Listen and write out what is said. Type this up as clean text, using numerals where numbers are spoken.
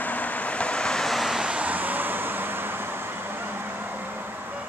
(no speech)